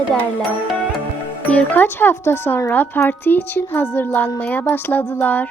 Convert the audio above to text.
Ederler. Birkaç hafta sonra parti için hazırlanmaya başladılar.